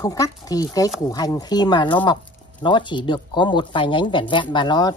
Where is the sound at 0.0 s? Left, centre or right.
Centre.